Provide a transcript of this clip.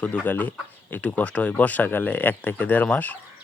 শুধু খালি একটু কষ্ট হয় বর্ষাকালে 1 থেকে 1.5 মাস।